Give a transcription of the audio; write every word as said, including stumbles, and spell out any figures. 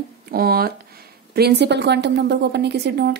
और principal quantum number को अपन ने किसे डिनोट।